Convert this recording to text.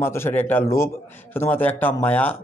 সেটি একটা লোভ, শুধুমাত্র একটা মায়া।